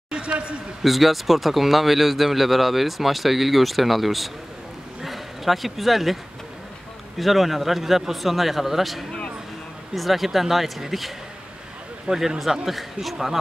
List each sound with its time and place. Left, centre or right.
0.1 s speech: centre
0.8 s speech: centre
5.0 s a sound: centre
7.2 s speech: centre
12.1 s speech: centre